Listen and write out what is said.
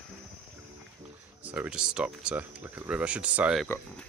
So we just stopped to look at the river. I should say I've got